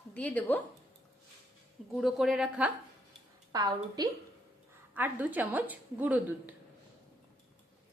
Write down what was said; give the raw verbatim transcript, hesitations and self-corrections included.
দিয়ে দেব গুঁড়ো করে রাখা পাউরুটি আর দু চামচ গুঁড়ো দুধ।